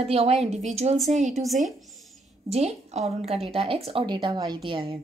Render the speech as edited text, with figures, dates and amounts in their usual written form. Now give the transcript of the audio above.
दिया हुआ है, इंडिविजुअल्स हैं A to J और उनका डेटा एक्स और डेटा वाई दिया है।